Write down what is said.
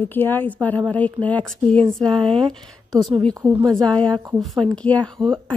किया। इस बार हमारा एक नया एक्सपीरियंस रहा है, तो उसमें भी खूब मज़ा आया, खूब फ़न किया।